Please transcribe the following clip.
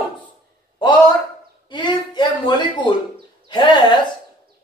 Or if a molecule has